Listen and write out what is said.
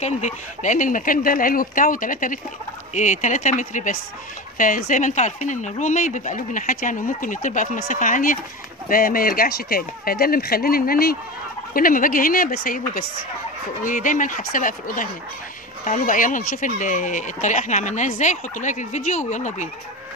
ده، لأن المكان ده العلو بتاعه 3 متر بس. فزي ما أنتم عارفين ان الرومي بيبقى له جناحات يعني، وممكن يطير بقى في مسافة عالية فما يرجعش تاني. فده اللي مخليني ان أنا كل ما باجي هنا بسيبه بس، ودايما حابساه بقى في الأوضة هناك. تعالوا بقى يلا نشوف الطريقة إحنا عملناها إزاي. حطوا لايك للفيديو ويلا بينا.